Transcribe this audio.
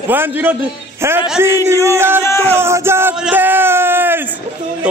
10 Happy New Year 2023।